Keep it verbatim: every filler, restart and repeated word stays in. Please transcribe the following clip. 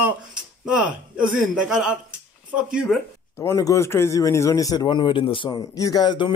Nah, as in, like, I, I, fuck you, bro. The one who goes crazy when he's only said one word in the song. These guys don't.